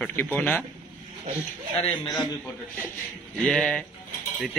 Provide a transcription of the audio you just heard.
छोटकी पोना। अरे, मेरा भी फोटो। ये।